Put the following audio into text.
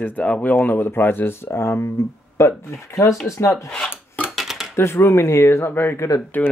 We all know what the price is, but because it's not, this room in here is not very good at doing.